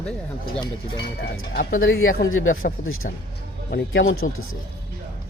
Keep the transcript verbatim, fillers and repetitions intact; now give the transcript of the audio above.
এখান থেকে আমরা যেটা জানি। আপনাদের এই যে এখন যে ব্যবসা প্রতিষ্ঠান মানে কেমন চলতেছে?